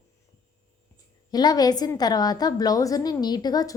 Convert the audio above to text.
ఇలా వేసిన తర్వాత బ్లౌజ్ని నీట్గా